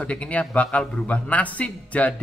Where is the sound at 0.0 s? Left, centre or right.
Left.